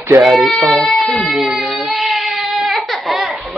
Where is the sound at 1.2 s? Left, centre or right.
Centre.